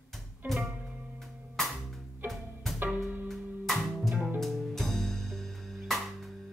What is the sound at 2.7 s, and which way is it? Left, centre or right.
Music, right.